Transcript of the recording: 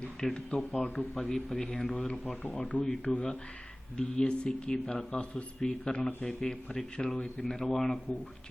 టెట్తో పాటు 10-15 రోజుల పాటు అటు ఇటుగా డిఎస్సికి దరఖాస్తు స్వీకరణకైతే పరీక్షలు అయితే నిర్వహణకు.